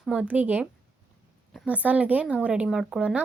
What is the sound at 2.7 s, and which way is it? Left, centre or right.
Speech, centre.